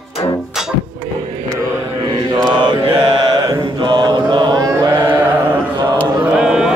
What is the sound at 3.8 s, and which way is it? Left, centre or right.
Mantra, right.